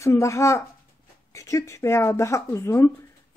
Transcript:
Daha küçük veya daha uzun.